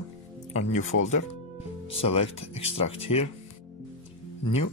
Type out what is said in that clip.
On new folder, select extract here, new.